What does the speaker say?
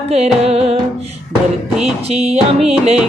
कर, धरतीची आम्ही.